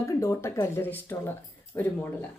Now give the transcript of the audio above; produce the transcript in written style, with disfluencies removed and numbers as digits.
ഡോട്ടൊക്കെ വളരെ ഇഷ്ടമുള്ള ഒരു മോഡലാണ്.